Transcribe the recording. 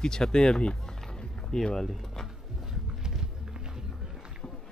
की छतें अभी ये वाली।